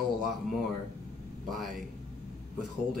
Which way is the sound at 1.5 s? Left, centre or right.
Centre.